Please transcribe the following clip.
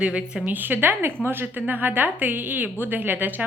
Дивиться мій щоденник, можете нагадати, і буде глядачам.